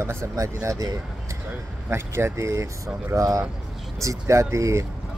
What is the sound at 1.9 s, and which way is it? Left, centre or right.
Speech, right.